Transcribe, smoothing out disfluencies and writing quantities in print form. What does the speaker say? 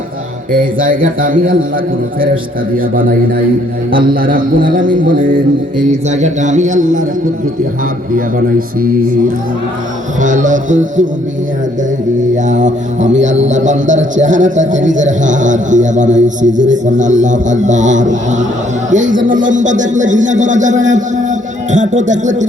এই জায়গাটা আমি আল্লাহ কোন ফেরেশতা দিয়া বানাই নাই। আল্লাহ রাব্বুল আলামিন বলেন, এই জায়গাটা আমি আল্লাহর কুদরতি হাত দিয়া বানাইছি। খালাকতু বিয়াদাইয়া, আমি আল্লাহ বান্দার চেহারাটাকে নিজের হাত দিয়া বানাইছি। জোরে কোন আল্লাহু আকবার। এই জন্য লম্বা দেখলে ঘৃণা করা যাবে না, খাটো দেখলে।